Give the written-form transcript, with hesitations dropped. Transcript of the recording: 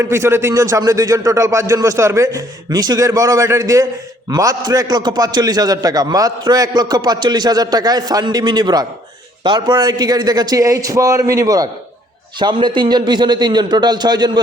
পিছনে তিনজন, সামনে দুইজন, টোটাল পাঁচজন বসতে পারবে। মিশুকের বড় ব্যাটারি দিয়ে মাত্র 1,45,000 টাকা, মাত্র 1,45,000 টাকায় সান্ডি মিনি বোরাক। তারপর আরেকটি গাড়ি দেখাচ্ছি, এইচ পাওয়ার মিনি বোরাক। সামনে তিনজন, পিছনে তিনজন, টোটাল ছয়জন।